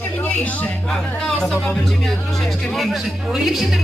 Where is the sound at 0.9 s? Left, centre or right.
Centre.